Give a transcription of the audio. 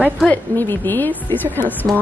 I put maybe these? These are kind of small.